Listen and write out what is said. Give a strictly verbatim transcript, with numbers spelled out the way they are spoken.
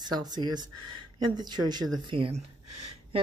Celsius, and that shows you the fan. And